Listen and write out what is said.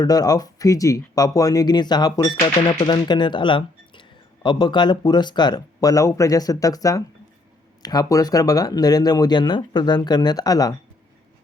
Order of Fiji, Papua न्यूगिनीचा हा पुरस्कार त्यांना प्रदान करण्यात आला. अबकाल पुरस्कार पलाऊ प्रजासत्ताकचा हा पुरस्कार बघा नरेंद्र मोदी यांना प्रदान करण्यात आला.